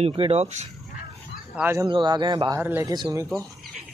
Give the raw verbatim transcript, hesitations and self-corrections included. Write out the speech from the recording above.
UK dogs, आज हम लोग आ गए हैं बाहर लेके सुमी को।